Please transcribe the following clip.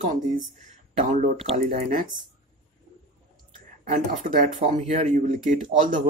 On this download Kali Linux, and after that from here you will get all the